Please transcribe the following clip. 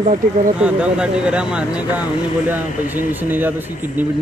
हाँ, दम दाटी करा मारने का। हमने बोला पैसे वैसे नहीं जाते, उसकी किडनी।